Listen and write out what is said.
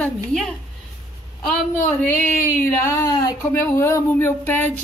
Minha amoreira, ai, como eu amo meu pé de